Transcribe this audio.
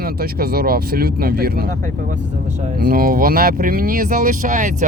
Точка зору, абсолютно вірно. Так вона хай при вас і залишається. Ну, вона при мені залишається.